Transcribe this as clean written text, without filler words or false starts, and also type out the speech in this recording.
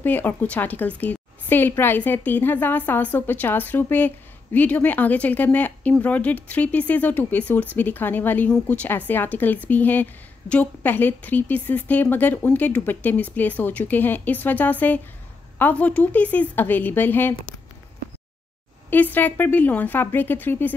और कुछ आर्टिकल्स की सेल प्राइस है 3750 रुपये। वीडियो में आगे चलकर मैं एम्ब्रॉयडर्ड 3 पीसेज और 2 पीस सूट्स भी दिखाने वाली हूँ। कुछ ऐसे आर्टिकल्स भी हैं जो पहले 3 पीसेस थे मगर उनके दुपट्टे मिसप्लेस हो चुके हैं, इस वजह से अब वो 2 पीसेस अवेलेबल हैं। इस रैक पर भी लॉन फैब्रिक के 3 पीसेस।